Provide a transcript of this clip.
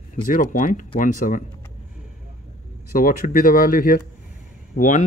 0.17. So what should be the value here? 1